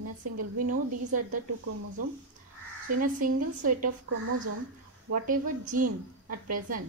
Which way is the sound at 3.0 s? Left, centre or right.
Right.